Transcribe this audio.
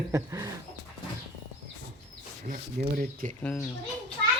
ದೇವರಿಚ್ಛೆ. ಹ್ಞೂ.